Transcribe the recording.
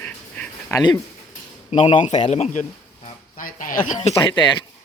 อันนี้น้องๆแสนเลยมั้งยน ครับไส้แตก ใส่แตก